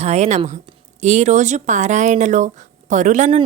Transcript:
నమః. ఈరోజు పారాయణలో పరులను.